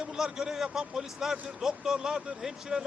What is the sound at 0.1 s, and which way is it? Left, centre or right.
A man's voice, centre.